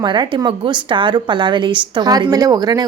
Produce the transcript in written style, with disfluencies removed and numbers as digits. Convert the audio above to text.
ಮರಾಠಿ ಮೊಗ್ಗು, ಸ್ಟಾರು, ಪಲಾವ್ ಎಲೆ ಇಷ್ಟು ತಗೊಂಡಿದ್ಮೇಲೆ ಒಗ್ಗರಣೆ.